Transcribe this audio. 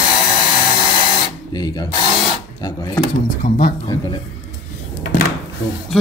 There you go. That got it. Keeps wanting to come back. I got it. Cool.